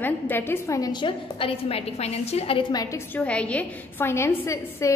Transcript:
That is financial arithmetic. Financial arithmetics जो है ये फाइनेंस से